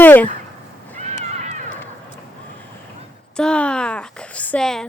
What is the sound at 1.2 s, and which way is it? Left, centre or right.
Run, right.